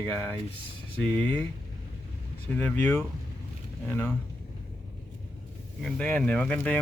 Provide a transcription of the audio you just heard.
Guys, see? See the view? Ano? Maganda yan eh. Maganda yung